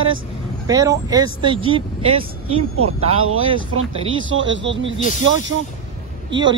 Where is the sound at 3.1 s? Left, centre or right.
Right.